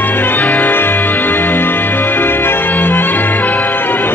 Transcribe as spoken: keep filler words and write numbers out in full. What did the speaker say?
(no speech)